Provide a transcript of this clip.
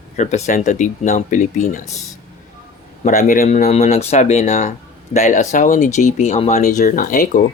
representative ng Pilipinas. Marami rin naman nagsabi na dahil asawa ni JP ang manager ng Echo,